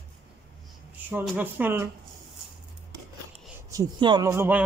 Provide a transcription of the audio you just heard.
Şöyle gösterelim. Ciddi anlamda bayağı.